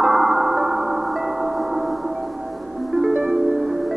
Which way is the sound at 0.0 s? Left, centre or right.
Centre.